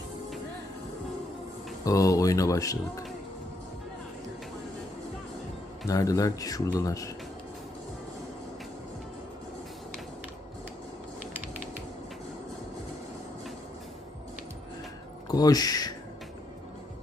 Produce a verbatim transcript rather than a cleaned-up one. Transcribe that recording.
Oo, oyuna başladık. Neredeler ki? Şuradalar. Koş.